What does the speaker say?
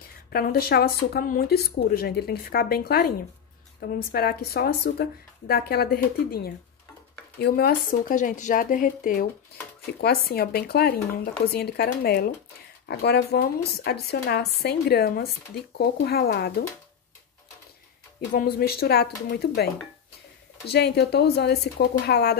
Pra não deixar o açúcar muito escuro, gente, ele tem que ficar bem clarinho. Então, vamos esperar aqui só o açúcar dar aquela derretidinha. E o meu açúcar, gente, já derreteu. Ficou assim, ó, bem clarinho, da cozinha de caramelo. Agora, vamos adicionar 100 gramas de coco ralado. E vamos misturar tudo muito bem. Gente, eu tô usando esse coco ralado.